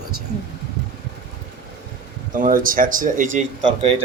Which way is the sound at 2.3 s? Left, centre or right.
Right.